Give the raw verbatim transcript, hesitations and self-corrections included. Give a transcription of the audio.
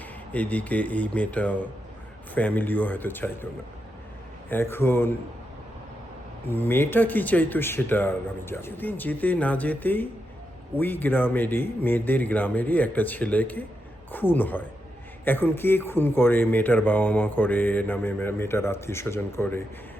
এইদিকে এই মেয়েটা ফ্যামিলিও হয়তো চাইতো না। এখন মেয়েটা কি চাইতো সেটা আর আমি জানি। কিছুদিন যেতে না যেতেই ওই গ্রামেরই, মেয়েদের গ্রামেরই একটা ছেলেকে খুন হয়। এখন কে খুন করে, মেয়েটার বাবা মা করে না মেয়েটার আত্মীয় স্বজন করে।